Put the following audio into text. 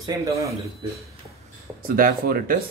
Same டேர்மே வந்துருக்கு. So therefore it is.